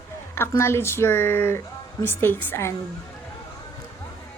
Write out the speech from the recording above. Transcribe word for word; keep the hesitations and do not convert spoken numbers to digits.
Acknowledge your mistakes and.